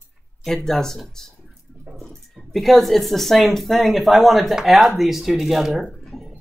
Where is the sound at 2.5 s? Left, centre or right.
Centre.